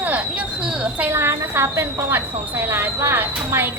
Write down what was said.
นี่ก็คือไซรัสนะคะ เป็นประวัติของไซรัสว่าทำไม